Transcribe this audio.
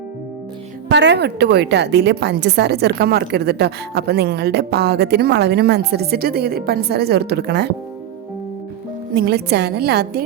പറയാൻ വിട്ടുപോയിട്ട് അതിൽ പഞ്ചസാര ചേർക്കാൻ മറക്കരുത് കേട്ടോ. അപ്പോൾ നിങ്ങളുടെ പാകത്തിനും അളവിനും അനുസരിച്ചിട്ട് പഞ്ചസാര ചേർത്ത് കൊടുക്കണേ. നിങ്ങൾ ചാനൽ ആദ്യം.